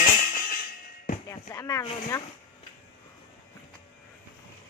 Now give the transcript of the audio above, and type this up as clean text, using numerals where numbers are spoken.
Đẹp dã man luôn nhá.